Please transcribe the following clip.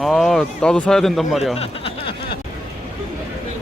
아, 나도 사야 된단 말이야.